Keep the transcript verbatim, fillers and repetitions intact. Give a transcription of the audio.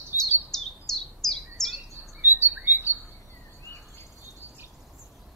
(no speech)